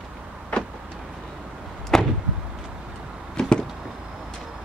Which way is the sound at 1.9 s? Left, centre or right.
Centre.